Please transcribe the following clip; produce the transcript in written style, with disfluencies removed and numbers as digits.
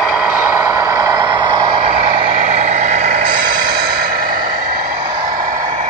(no speech)